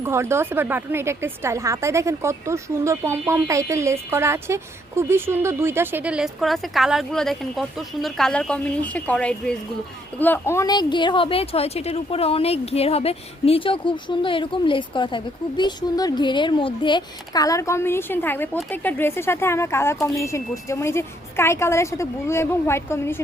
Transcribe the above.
ঘর দেওয়া আছে, বাট বাটন এটা একটা স্টাইল। হাতায় দেখেন কত সুন্দর পম পম টাইপের লেস করা আছে, খুবই সুন্দর দুইটা শেডের লেস করা আছে। কালারগুলো দেখেন কত সুন্দর কালার কম্বিনেশন করা এই ড্রেসগুলো। এগুলোর অনেক ঘের হবে, 6 ছেটের উপরে অনেক ঘের হবে। নিচেও খুব সুন্দর এরকম লেস করা থাকবে, খুবই সুন্দর ঘেরের মধ্যে কালার কম্বিনেশন থাকবে। প্রত্যেকটা ড্রেসের সাথে আমরা কালার কম্বিনেশন করছি, যেমন এই যে স্কাই কালারের সাথে ব্লু এবং হোয়াইট কম্বিনেশন।